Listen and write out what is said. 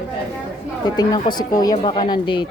Titingnan ko si Kuya baka nandito.